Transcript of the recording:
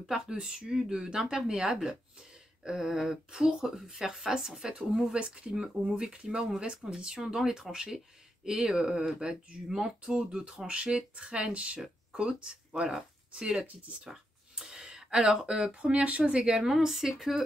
Par-dessus d'imperméable pour faire face en fait au mauvais climat, aux mauvaises conditions dans les tranchées et du manteau de tranchée trench coat. Voilà, c'est la petite histoire. Alors, première chose également, c'est que